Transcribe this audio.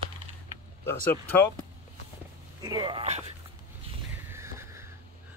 That's up top.